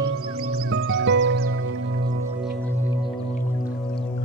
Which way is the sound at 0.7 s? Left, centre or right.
Right.